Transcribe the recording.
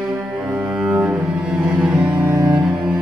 (no speech)